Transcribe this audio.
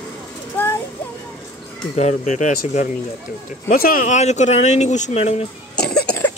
घर बेटा, ऐसे घर नहीं जाते होते। बस हाँ, आज कराना ही नहीं कुछ मैडम ने।